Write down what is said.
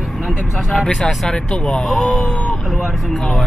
Nanti habis asar. Habis asar itu wow. Oh, keluar semua. Keluar.